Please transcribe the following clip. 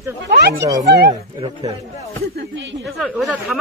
한 다음에 이렇게. 그래서 여기다 담아.